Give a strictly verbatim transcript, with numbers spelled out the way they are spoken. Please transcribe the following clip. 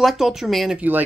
Collect Ultraman if you like.